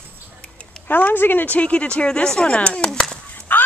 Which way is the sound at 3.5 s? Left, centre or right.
Left.